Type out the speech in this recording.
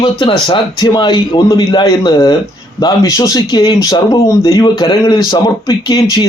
ദൈവത്തിന് അസാധ്യമായി ഒന്നുമില്ല എന്ന് നാം വിശ്വസിക്കുകയും സർവവും ദൈവകരങ്ങളിൽ സമർപ്പിക്കുകയും.